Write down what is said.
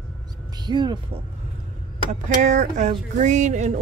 It's beautiful. A pair of green and